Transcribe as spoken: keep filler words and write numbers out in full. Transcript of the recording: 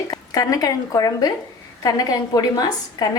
கருணக்கிழங்கு குழம்பு, கருணக்கிழங்கு பொடி மாஸ், கருண.